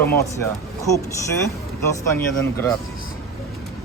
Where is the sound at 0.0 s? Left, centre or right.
Centre.